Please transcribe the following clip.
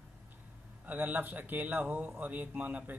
अगर लफ्ज़ अकेला हो और एक माना पे।